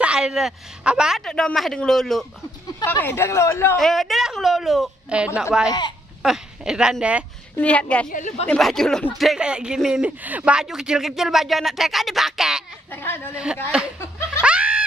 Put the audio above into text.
Apa ada domah dengan lulu? Pakai deng lulu. Eh, dia lulu. Enak baik. Heran deh. Lihat guys, ini baju lonte kayak gini nih. Baju kecil-kecil, baju anak TK dipakai.